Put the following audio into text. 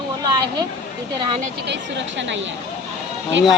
ओलं आहे, इथे राहण्याची काही सुरक्षा नाही आहे. आणि.